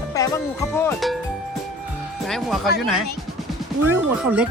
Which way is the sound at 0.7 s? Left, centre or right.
Centre.